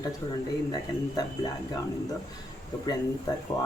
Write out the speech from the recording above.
చూడండి, ఇందాక ఎంత బ్లాక్గా ఉండిందో ఇప్పుడు ఎంత.